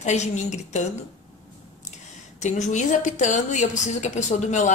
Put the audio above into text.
Atrás de mim gritando. Tem um juiz apitando e eu preciso que a pessoa do meu lado.